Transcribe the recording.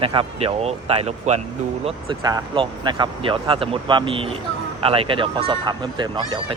นะครับ เดี๋ยวต่ายรบกวนดูรถศึกษารอนะครับ เดี๋ยวถ้าสมมติว่ามีอะไรก็เดี๋ยวขอสอบถามเพิ่มเติมเนาะเดี๋ยวไป